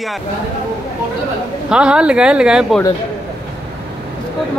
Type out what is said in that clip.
हाँ हाँ लगाए लगाए पाउडर।